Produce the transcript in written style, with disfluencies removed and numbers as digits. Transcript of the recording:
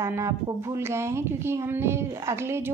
आपको भूल गए हैं, क्योंकि हमने अगले जो।